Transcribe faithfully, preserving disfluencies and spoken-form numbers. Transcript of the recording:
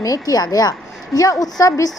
में किया गया। यह उत्सव विश्व।